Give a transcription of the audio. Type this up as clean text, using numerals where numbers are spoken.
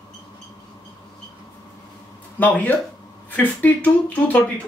Now here 52 to 32.